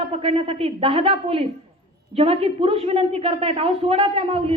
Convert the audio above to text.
पकडण्यासाठी 10-10 पोलीस, जेव्हा की पुरुष विनंती करतायत, अहो सोडा त्या माऊली.